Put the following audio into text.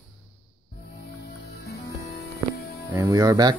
And we are back.